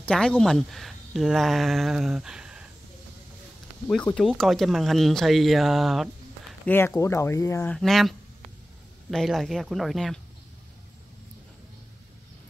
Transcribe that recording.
Trái của mình là quý cô chú coi trên màn hình thì ghe của đội Nam. Đây là ghe của đội Nam.